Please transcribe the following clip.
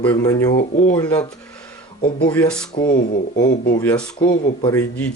Робив на нього огляд. Обов'язково, обов'язково перейдіть.